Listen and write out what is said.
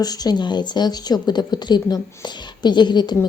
Розчиняється. Якщо буде потрібно підігріти.